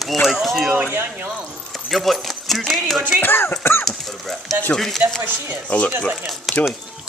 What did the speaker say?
Boy, Keely. Oh, yum, yum. Good boy. Tootie, you want a treat? Little brat. That's where she is. she does Oh, look, look. Like him. Killy.